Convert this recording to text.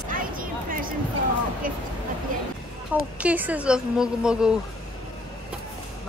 Ideal present for a gift at the end. How cases of Mogu Mogu.